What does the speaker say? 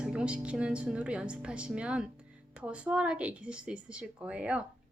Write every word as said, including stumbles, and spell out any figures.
적용시키는 순으로 연습하시면 더 수월하게 익히실 수 있으실 거예요.